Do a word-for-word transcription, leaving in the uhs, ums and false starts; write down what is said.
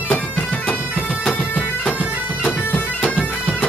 (no speech)